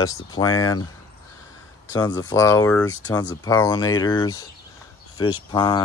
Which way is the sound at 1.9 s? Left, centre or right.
Centre.